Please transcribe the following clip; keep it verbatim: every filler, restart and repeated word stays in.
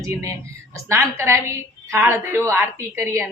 સ્નાન કરાવી, થાળ ધર્યો, આરતી કરી.